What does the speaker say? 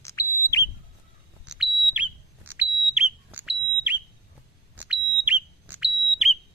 (no speech)